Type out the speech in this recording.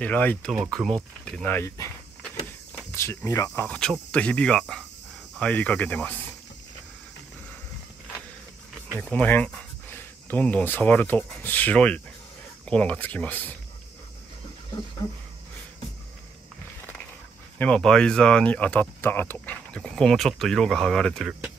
でライトも曇ってない。こっちミラー、あ、ちょっとひびが入りかけてます。でこの辺どんどん触ると白い粉がつきます。で、まあバイザーに当たった後で、ここもちょっと色が剥がれてる。